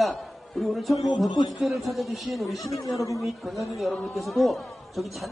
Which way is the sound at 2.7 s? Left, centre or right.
Left.